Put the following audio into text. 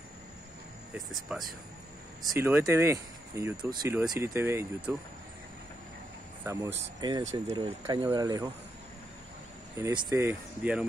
Este espacio. Siloé TV en YouTube, Siloé City TV en YouTube. Estamos en el sendero del Cañaveralejo. En este día número